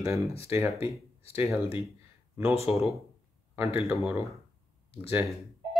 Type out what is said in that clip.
Then stay happy, stay healthy, no sorrow. Until tomorrow, Jai Hind.